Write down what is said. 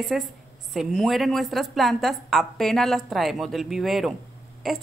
Veces se mueren nuestras plantas apenas las traemos del vivero.